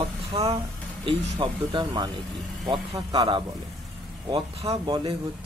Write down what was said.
কথা এই শব্দটার মানে কি? কথা কারা বলে? কথা বলে হচ্ছে।